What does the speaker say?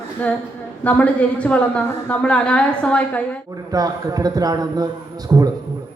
നമ്മൾ ജനിച്ചു വളർന്ന, നമ്മൾ അനായാസമായി കൈകാര്യം ഓടിട്ട കെട്ടിടത്തിലാണെന്ന് സ്കൂള്.